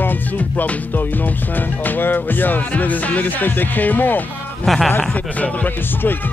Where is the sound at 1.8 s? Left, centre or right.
Left.